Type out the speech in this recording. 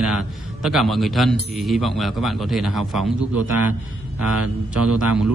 Là tất cả mọi người thân thì hy vọng là các bạn có thể là hào phóng giúp Jota, cho Jota một nút.